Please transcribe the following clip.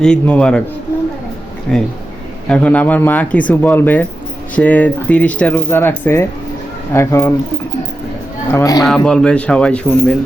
ঈদ মোবারক। এই এখন আমার মা কিছু বলবে, সে 30টা রোজা রাখছে। এখন আমার মা বলবে, সবাই শুনবেন।